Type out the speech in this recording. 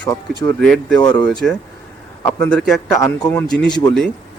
সব কিছুর রেট দেওয়া রয়েছে। আপনাদেরকে একটা আনকমন জিনিস বলি।